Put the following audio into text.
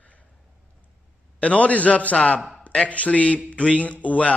And all these herbs are actually doing well.